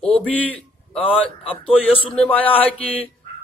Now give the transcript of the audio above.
वो भी अब तो ये सुनने में आया है कि